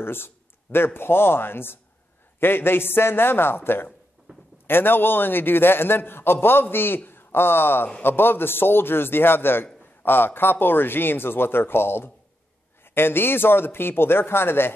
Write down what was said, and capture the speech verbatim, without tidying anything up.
They're pawns. Okay, they send them out there. And they'll willingly do that. And then above the, uh, above the soldiers, they have the uh, capo regimes is what they're called. And these are the people, they're kind of the